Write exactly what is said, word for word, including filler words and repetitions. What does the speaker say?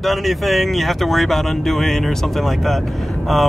Done anything you have to worry about undoing or something like that. Um,